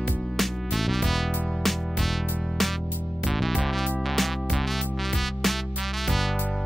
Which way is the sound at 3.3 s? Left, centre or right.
Centre.